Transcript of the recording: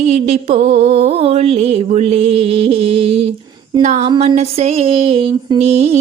వీడిపోలేవులే. నా మనసే నీ.